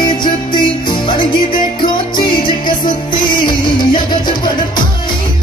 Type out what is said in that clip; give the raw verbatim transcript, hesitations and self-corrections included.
जुत्ती बन गई देखो चीज कसुती। या गज।